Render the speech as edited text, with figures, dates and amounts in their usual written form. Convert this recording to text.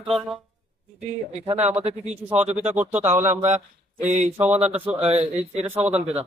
যদি এখানে আমাদেরকে কিছু সহযোগিতা করতো তাহলে আমরা এই সমাধানটা এটা সমাধান পেতাম।